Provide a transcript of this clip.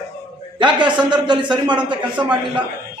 ಯಾಕೆ ಆ ಸಂದರ್ಭದಲ್ಲಿ ಸರಿ ಮಾಡುವಂಥ ಕೆಲಸ ಮಾಡಲಿಲ್ಲ?